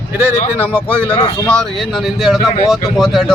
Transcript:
ಇದೇ ರೀತಿ ನಮ್ಮ ಕೋಗಿಲಲ್ಲೂ ಸುಮಾರು ಏನು ನಾನು ಹಿಂದೆ ಹೇಳಿದ 30-32.